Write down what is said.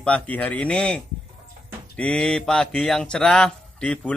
Pagi hari ini, di pagi yang cerah di bulan.